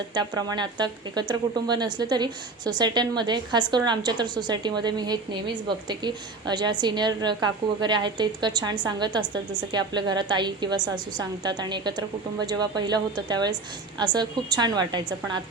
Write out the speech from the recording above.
त्याप्रमाणे आता एकत्र कुटुंब नसले तरी सोसायट्यांमध्ये, खास करून आमच्या तर सोसायटीमध्ये मी हे नेहमीच बघते की ज्या सिनियर काकू वगैरे आहेत ते इतकं छान सांगत असतात, जसं की आपल्या घरात आई किंवा सासू सांगतात. आणि एकत्र कुटुंब जेव्हा पहिलं होतं त्यावेळेस असं खूप छान वाटायचं, पण.